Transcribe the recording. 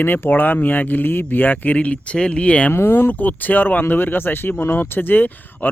এনে পড়া মিয়াগিলি বিয়া কেরি লিচ্ছে, লিয়ে এমন করছে ওর বান্ধবীর কাছে এসে মনে হচ্ছে যে ওর।